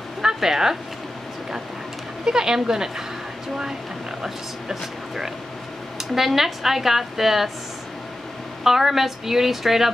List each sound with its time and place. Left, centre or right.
0.2 s a sound: centre
2.2 s speech: centre
4.2 s speech: centre
8.6 s speech: centre